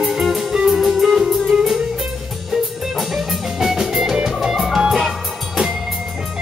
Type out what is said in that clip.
(no speech)